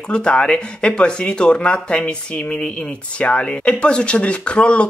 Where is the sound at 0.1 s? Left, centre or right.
Left.